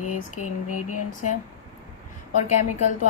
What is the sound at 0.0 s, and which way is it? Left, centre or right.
Speech, left.